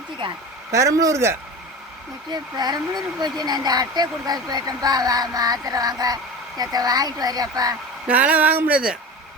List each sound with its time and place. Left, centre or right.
0.7 s speech: right
2.3 s speech: right
8.0 s speech: right